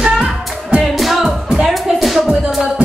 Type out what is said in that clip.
No, therapists are trouble with the love.